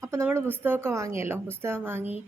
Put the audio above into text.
അപ്പോൾ നമ്മൾ പുസ്തകമൊക്കെ വാങ്ങിയല്ലോ, പുസ്തകം വാങ്ങി.